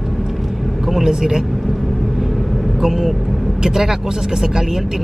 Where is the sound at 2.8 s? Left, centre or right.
Centre.